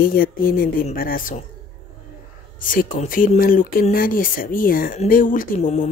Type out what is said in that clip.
Ella tiene de embarazo. Se confirma lo que nadie sabía de último momento.